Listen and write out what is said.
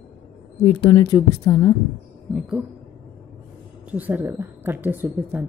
వీటితోనే చూపిస్తాను మీకు. చూసారు కదా, కట్ చేసి చూపిస్తాను.